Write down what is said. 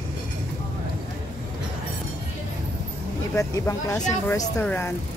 Iba't ibang klaseng restaurant.